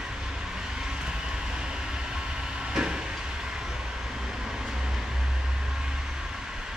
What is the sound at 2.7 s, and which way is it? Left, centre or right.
Train, centre.